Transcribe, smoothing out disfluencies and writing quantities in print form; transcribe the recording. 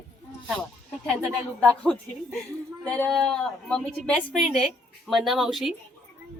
थांबा, त्यांचा त्या लुक दाखवतील. तर मम्मीची बेस्ट फ्रेंड आहे मन्ना मावशी.